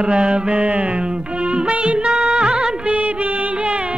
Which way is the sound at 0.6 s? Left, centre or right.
Right.